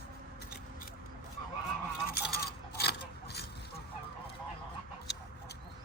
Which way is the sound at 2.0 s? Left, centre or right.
Left.